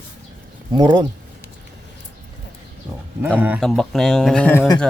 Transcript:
Muron. Oh, na. Tambak na yung sa.